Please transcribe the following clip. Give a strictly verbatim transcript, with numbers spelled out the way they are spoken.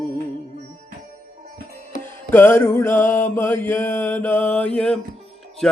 കരുണാമയനായ.